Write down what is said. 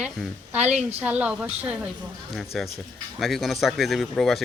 তাহলে ইনশাল্লাহ অবশ্যই হইব। আচ্ছা আচ্ছা, নাকি কোনো চাকরিজীবী প্রবাসী?